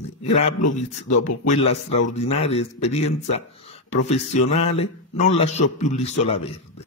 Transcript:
Greblovits, dopo quella straordinaria esperienza professionale, non lasciò più l'Isola Verde.